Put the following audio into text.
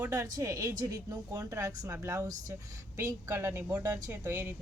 Border છે એ જ રીતનું કોન્ટ્રાસ્ટમાં બ્લાઉઝ છે. પિંક કલરની બોર્ડર છે, તો એ રીતનું.